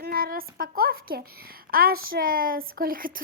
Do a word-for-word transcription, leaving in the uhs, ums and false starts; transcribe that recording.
На распаковке аж э, сколько тут.